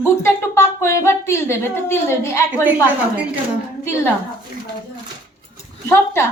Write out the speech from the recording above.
গুড়টা একটু পাক করে এবার তিল দেবে, তো তিল দেবে, দিয়ে একবারে পাক হবে। তিলটা দাও। তিল দাও সবটা।